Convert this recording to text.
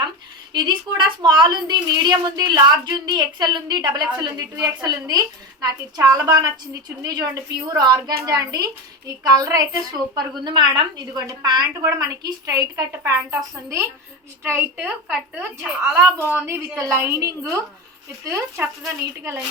ఇది కూడా స్మాల్ ఉంది, మీడియం ఉంది, లార్జ్ ఉంది, ఎక్సెల్ ఉంది, డబుల్ ఎక్సెల్ ఉంది, 2XL ఉంది. నాకు ఇది చాలా బాగా నచ్చింది. చున్నీ చూడండి, ప్యూర్ ఆర్గాంజా అండి. ఈ కలర్ అయితే సూపర్ గా ఉంది మేడం. ఇదిగోండి, ప్యాంట్ కూడా మనకి straight cut pant వస్తుంది. స్ట్రైట్ కట్ చాలా బాగుంది, with lining, with చక్కగా నీట్ గా.